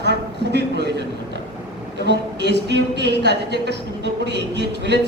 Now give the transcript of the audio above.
খুবই প্রয়োজনীয়তা এবং এসডিএমটি এই কাজে যে একটা সুন্দর করে এগিয়ে চলেছে।